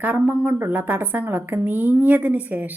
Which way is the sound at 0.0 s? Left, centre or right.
Right.